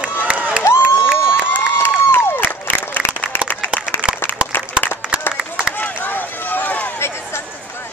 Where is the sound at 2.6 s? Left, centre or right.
Left.